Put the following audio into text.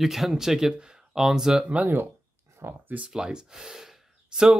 You can check it on the manual. Oh, this flies. So